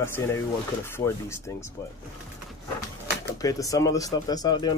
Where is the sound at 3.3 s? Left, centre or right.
Centre.